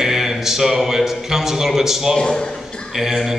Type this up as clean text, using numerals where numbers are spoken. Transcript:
And so it comes a little bit slower. And in